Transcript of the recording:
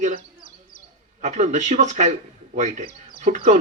गेला. आपलं नशीबच काय वाईट आहे, फुटकवलं.